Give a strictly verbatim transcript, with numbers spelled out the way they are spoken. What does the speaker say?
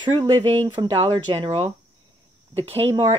True Living from Dollar General, the Kmart.